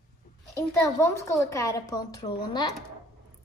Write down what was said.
Então, vamos colocar a poltrona.